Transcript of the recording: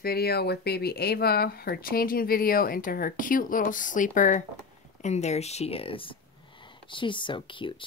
Video with baby Ayva, her changing video into her cute little sleeper, and there she is. She's so cute.